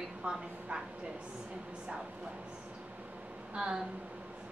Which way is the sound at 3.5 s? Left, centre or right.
Centre.